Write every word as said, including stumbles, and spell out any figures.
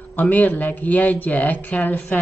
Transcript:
A mérleg jegye kell